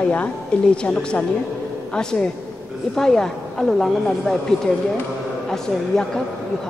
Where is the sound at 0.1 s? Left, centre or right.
Centre.